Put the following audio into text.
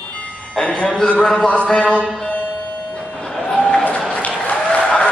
And come to the Brenniplast panel.